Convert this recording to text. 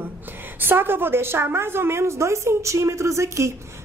Só que eu vou deixar mais ou menos 2 centímetros aqui.